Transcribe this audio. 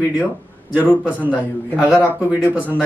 Video जरूर पसंद आई होगी। अगर आपको वीडियो पसंद